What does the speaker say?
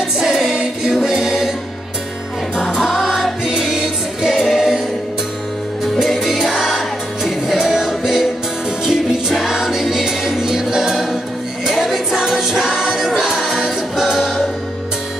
Take you in, and my heart beats again. Baby, I can't help it. You keep me drowning in your love. Every time I try to rise above.